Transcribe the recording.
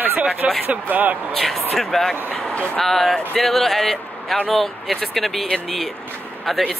Just and back. Just and back. Did a little edit. I don't know. It's just gonna be in the other. It's